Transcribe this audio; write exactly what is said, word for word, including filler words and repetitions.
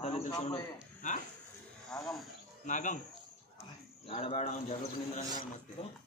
ನಾಗಮ್. ಬೇಡ ಬೇಡ, ಅವ್ನು ಜಗಳಕ್ಕೆ ನಿಂದ್ರಂಗ ಮತ್ತೆ.